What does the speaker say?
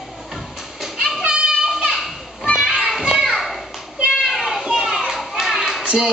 谢。